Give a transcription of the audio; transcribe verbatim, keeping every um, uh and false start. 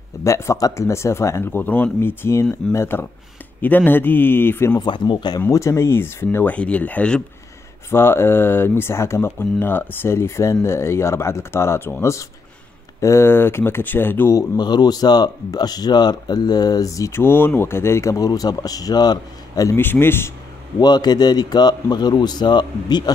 فقط المسافة عن الكودرون مئتين متر. إذا هذه فيرما في واحد الموقع متميز في النواحي ديال الحاجب. فالمساحه كما قلنا سالفا هي أربعة الهكتارات ونصف. آه، كما كتشاهدوا مغروسه باشجار الزيتون، وكذلك مغروسه باشجار المشمش، وكذلك مغروسه.